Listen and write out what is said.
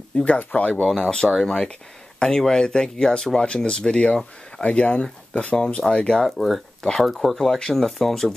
You guys probably will now. Sorry, Mike. Anyway, thank you guys for watching this video. Again, the films I got were the Hardcore Collection, the films of